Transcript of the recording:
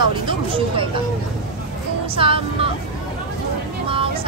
榴蓮都唔算貴㗎，高山貓。